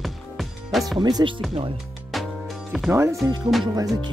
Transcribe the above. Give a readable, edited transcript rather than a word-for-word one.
Was vermisse ich? Signale. Signale sehe ich komischerweise.